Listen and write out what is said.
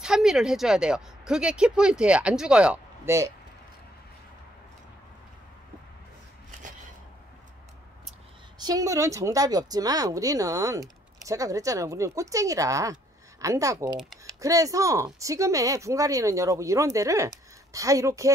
3일을 해줘야 돼요. 그게 키포인트예요. 안 죽어요. 네. 식물은 정답이 없지만 우리는, 제가 그랬잖아요. 우리는 꽃쟁이라 안다고. 그래서 지금의 분갈이는 여러분 이런 데를 다 이렇게.